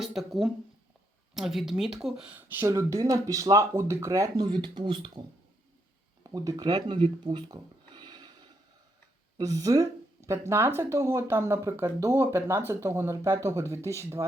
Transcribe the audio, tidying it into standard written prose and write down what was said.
Таку відмітку, що людина пішла у декретну відпустку. У декретну відпустку. З 15-го, там, наприклад, до 15.05.2020.